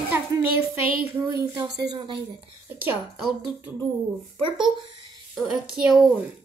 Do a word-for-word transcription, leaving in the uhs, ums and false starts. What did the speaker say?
Tá meio feio, então vocês vão dar risada. Aqui, ó, é o do, do Purple. Aqui é o.